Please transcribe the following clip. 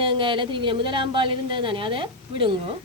தேங்காயில் திருவின முதலாம் பால் இருந்தது தானே, அதை விடுங்கோ.